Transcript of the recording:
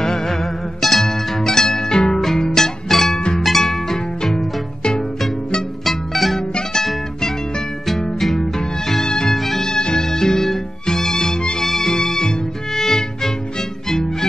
(no speech)